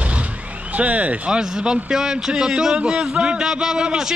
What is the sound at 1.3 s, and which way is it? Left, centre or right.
A man's voice, centre.